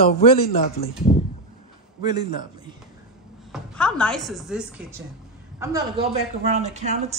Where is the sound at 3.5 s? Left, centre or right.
Centre.